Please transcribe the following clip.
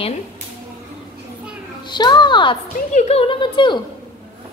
And shorts. Thank you. Go number 2.